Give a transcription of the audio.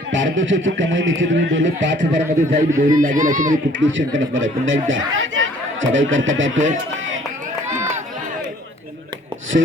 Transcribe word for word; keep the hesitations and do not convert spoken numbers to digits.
पारितोषिकची कमाई निश्चित मी बोललो पाच हजारामध्ये जाईल, बोली लागेल, याच्यामध्ये कुठलीच शंका नसणार आहे. पुन्हा एकदा चढाई करता पाहतोय.